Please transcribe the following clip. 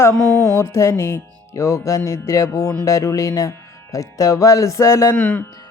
മൂർധനി yoga nidra പൂണ്ടരുളിന Bhakthavatsalan.